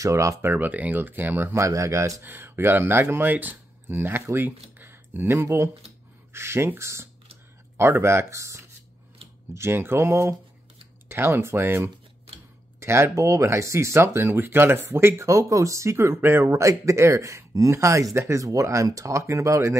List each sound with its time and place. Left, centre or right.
0.0 s speech: right
0.5 s speech: right
1.6 s speech: right
2.2 s speech: right